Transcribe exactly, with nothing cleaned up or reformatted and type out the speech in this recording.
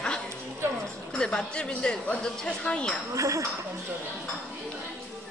진짜 맛있어. 근데 맛집인데 완전 최상이야. 완전.